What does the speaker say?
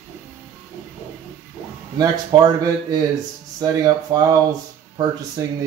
The next part of it is setting up files, purchasing